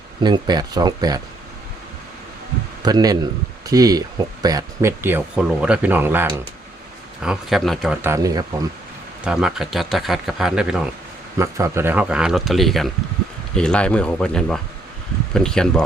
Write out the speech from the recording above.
18 28 เพิ่นเน้นที่ 68 เม็ดเดียวโคโลได้อพี่น้องล่าง เอาแคปหน้าจอตามนี้ครับผม ถ้ามักกะจัดตะขัดกระพานได้อพี่น้อง มักชอบตัวใดเฮาก็หาลอตเตอรี่กัน นี่ลายมือของเพิ่นเห็นบ่ เพิ่นเขียนบอก